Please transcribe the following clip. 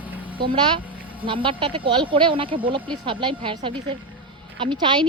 তোমরা নাম্বারটাতে কল করে ওনাকে বলো please Sublime fire সার্ভিসের। আমি চাইনি।